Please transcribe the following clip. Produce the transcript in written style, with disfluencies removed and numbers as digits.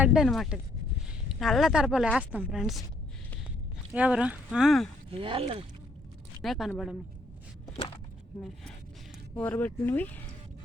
అనమాట. నల్ల తరపలు వేస్తాం ఫ్రెండ్స్. ఎవరు కనబడము ఊరబెట్టినవి.